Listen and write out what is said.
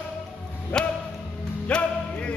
Up, up.